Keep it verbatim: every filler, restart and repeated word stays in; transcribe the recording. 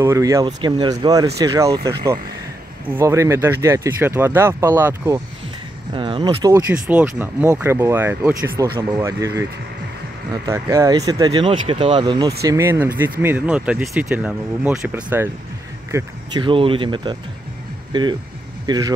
Говорю, я вот с кем не разговариваю, все жалуются, что во время дождя течет вода в палатку. Ну, что очень сложно, мокро бывает, очень сложно бывает здесь жить. Вот так. А если это одиночка, то ладно, но с семейным, с детьми, ну, это действительно, ну, вы можете представить, как тяжело людям это переживать.